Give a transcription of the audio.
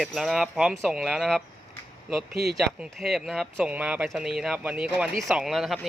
ร็จแล้วนะครับ พร้อมส่งแล้วนะครับ รถพี่จากกรุงเทพนะครับ ส่งมาไปรษณีย์นะครับ วันนี้ก็วันที่2แล้วนะครับ